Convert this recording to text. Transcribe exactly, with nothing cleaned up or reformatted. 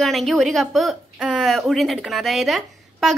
ആണെങ്കിൽ ഒരു കപ്പ് ഉഴുന്നെടുക്കണം. അതായത്.